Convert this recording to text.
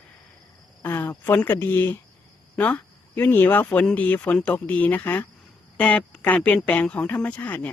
ฝนก็ดี เนาะอยู่นี่ว่าฝนดีฝนตกดีนะคะ แต่การเปลี่ยนแปลงของธรรมชาติเนี่ย